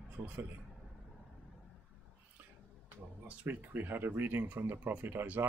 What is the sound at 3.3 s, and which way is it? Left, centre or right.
Speech, right.